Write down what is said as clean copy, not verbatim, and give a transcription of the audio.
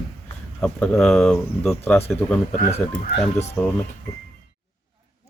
हा जो त्रास आहे तो कमी करण्यासाठी ते आमच्या स्तरावर नक्की करू.